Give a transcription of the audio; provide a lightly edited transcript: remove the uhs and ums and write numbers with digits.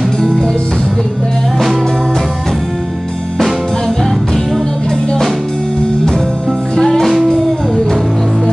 抜かしてた。亜麻色の髪のさらって。